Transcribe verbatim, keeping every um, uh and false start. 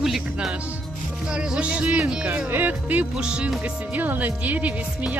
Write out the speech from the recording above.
Жулик наш. Пушинка. Эх ты, Пушинка, сидела на дереве, смеялась.